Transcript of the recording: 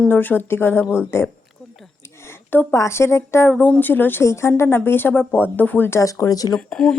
সত্যি কথা বলতে। তো পাশের একটা রুম ছিল, সেইখানটা না বেশ আবার পদ্ম ফুল চাষ করেছিল, খুব।